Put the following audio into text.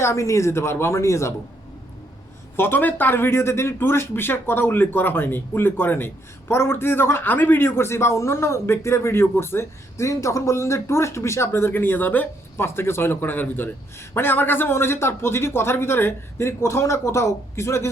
আমি নিয়ে যেতে পারবো, আমরা নিয়ে যাব। প্রথমে তার ভিডিওতে তিনি ট্যুরিস্ট বিষয়ের কথা উল্লেখ করা হয়নি, উল্লেখ করেনি। পরবর্তীতে যখন আমি ভিডিও করছি বা অন্যান্য ব্যক্তিরা ভিডিও করছে, তিনি তখন বললেন যে ট্যুরিস্ট বিষয় আপনাদেরকে নিয়ে যাবে 5 থেকে 6 লক্ষ টাকার ভিতরে। মানে আমার কাছে মনে হয়েছে তার প্রতিটি কথার ভিতরে তিনি কোথাও না কোথাও কিছু না কিছু।